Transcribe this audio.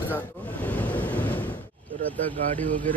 जातो. तर आता गाडी वगैरे.